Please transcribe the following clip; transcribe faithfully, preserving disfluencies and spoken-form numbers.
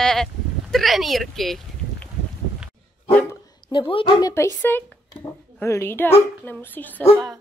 Trenýrky. Nebo, neboj, tam je pejsek. Hlídák, nemusíš se bát.